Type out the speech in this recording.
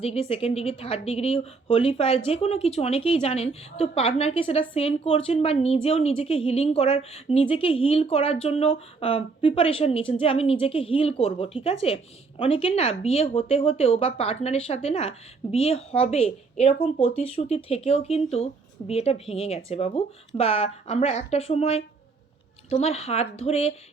Degree, second degree, third degree, holy fire, যে কোনো কিছু অনেকেই জানেন। তো পার্টনারকে সেটা সেন্ড করছেন বা নিজেও নিজেকে হিলিং করার, নিজেকে হিল করার জন্য প্রিপারেশন নিচ্ছেন যে আমি নিজেকে হিল করব, ঠিক আছে? অনেকের না বিয়ে হতে হতেও বা পার্টনারের সাথে না বিয়ে হবে এরকম প্রতিশ্রুতি থেকেও কিন্তু বিয়েটা ভেঙে গেছে বাবু। বা আমরা একটা সময় তোমার হাত ধরে।